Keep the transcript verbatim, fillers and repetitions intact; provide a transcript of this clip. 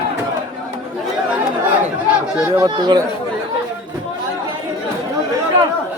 ചെറിയ പത്തുകൾ.